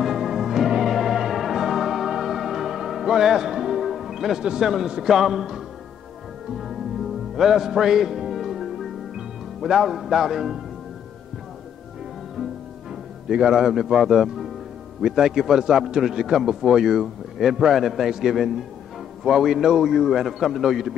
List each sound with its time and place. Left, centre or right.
0.0 s organ: centre
0.8 s music: centre
4.4 s a man's voice: centre
6.5 s music: centre
13.3 s a man's voice: centre
17.7 s music: centre
19.2 s a man's voice: centre